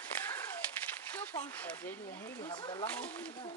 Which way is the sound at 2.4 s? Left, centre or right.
Centre.